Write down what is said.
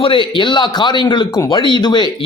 எல்லா காரியங்களுக்கும் வழி இதுவே.